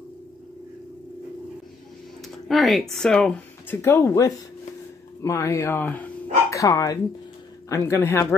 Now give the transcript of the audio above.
All right, so to go with my cod, I'm going to have